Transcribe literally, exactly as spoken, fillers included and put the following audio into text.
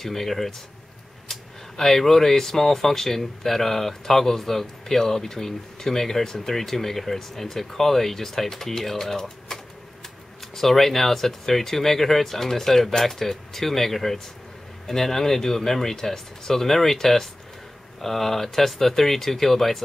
Megahertz. I wrote a small function that uh, toggles the P L L between two megahertz and thirty-two megahertz, and to call it you just type P L L. So right now it's at the thirty-two megahertz. I'm gonna set it back to two megahertz, and then I'm gonna do a memory test. So the memory test uh, tests the thirty-two kilobytes.